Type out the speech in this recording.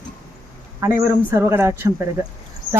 அனைவரும் சர்வகடாட்சம் பெறுக.